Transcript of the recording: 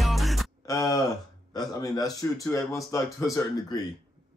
That's true too. Everyone's stuck to a certain degree.